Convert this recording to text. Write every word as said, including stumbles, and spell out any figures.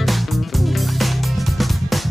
(no speech)